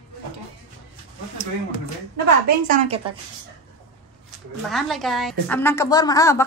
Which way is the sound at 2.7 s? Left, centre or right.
Centre.